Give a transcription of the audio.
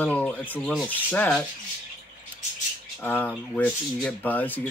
It's a little set with, you get Buzz, you get